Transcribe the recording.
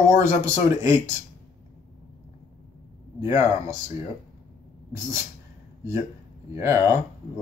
Wars Episode 8. Yeah, I'm gonna see it. Yeah.